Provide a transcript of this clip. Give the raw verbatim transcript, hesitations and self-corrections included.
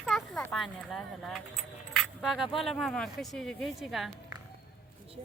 पाण्याला ह्याला. बघा, बोला मामा, कशी घ्यायची का?